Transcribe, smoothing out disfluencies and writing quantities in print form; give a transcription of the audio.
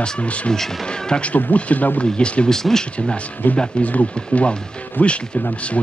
Случая. Так что будьте добры, если вы слышите нас, ребята из группы «Кувалда», вышлите нам свой.